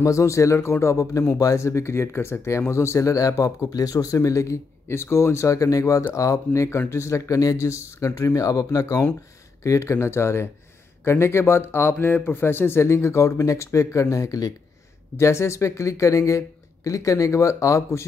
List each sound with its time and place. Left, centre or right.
0.0 s speech: left
15.1 s speech: left